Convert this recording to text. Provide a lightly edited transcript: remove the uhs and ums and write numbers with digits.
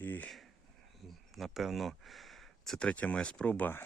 І, напевно, це третя моя спроба.